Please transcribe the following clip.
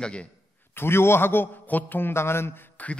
생각에 두려워하고 고통당하는 그들.